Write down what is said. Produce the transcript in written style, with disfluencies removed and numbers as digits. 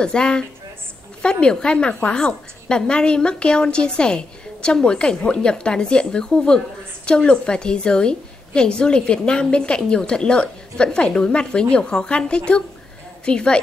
Ra. Phát biểu khai mạc khóa học, bà Marie McKeown chia sẻ, trong bối cảnh hội nhập toàn diện với khu vực, châu lục và thế giới, ngành du lịch Việt Nam bên cạnh nhiều thuận lợi vẫn phải đối mặt với nhiều khó khăn thách thức. Vì vậy,